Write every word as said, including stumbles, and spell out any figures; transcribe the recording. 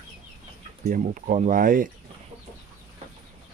เตรียมอุปกรณ์ไว้